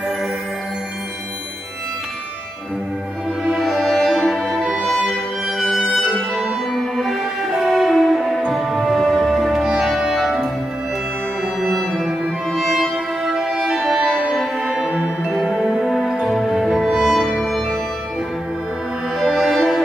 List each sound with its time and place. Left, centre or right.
3.4 s music: centre
5.1 s violin: centre
5.9 s music: centre
11.7 s music: centre
14.7 s music: centre
19.1 s music: centre